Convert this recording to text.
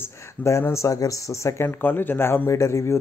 Dayanand Sagar's second college, and I have made a review.